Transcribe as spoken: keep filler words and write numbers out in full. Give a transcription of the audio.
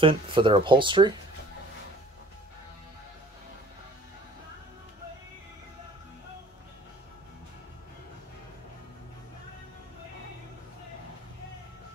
For their upholstery.